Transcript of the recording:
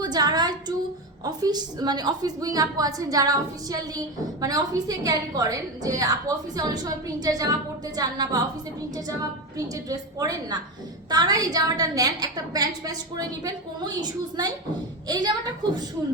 যারা একটু অফিস মানে অফিস গোয়িং আপু আছেন, যারা অফিসিয়ালি মানে অফিসে ক্যারি করেন, যে আপু অফিসে অনেক সময় প্রিন্টের জামা পরতে চান না বা অফিসে প্রিন্টের জামা প্রিন্টের ড্রেস পরেন না, তারা এই জামাটা নেন। একটা প্যান্ট ম্যাচ করে নেবেন, কোনো ইস্যুস নাই। এই জামাটা খুব সুন্দর।